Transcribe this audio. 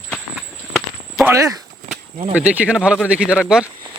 পারে দেখি এখানে ভালো করে দেখি একবার।